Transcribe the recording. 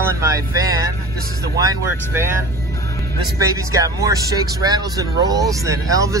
In my van. This is the Wineworks van. This baby's got more shakes, rattles, and rolls than Elvis.